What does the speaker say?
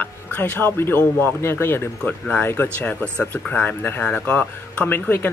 ใครชอบวิดีโอ vlog เนี่ยก็อย่าลืมกดไลค์ กดแชร์ กด subscribe นะคะ แล้วก็คอมเมนต์คุยกัน